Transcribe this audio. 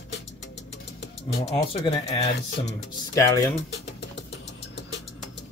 And we're also going to add some scallion.